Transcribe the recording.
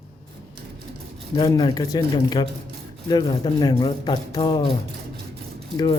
ด้านในก็เช่นกันครับ เลือกหาตำแหน่งแล้วตัดท่อ ด้วย